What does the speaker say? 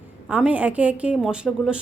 আমি একে একে মশলাগুলো।